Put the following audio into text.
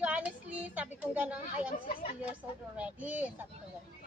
Honestly, sabi ko gano'n, I am 60 years old already. Sabi ko gano'n.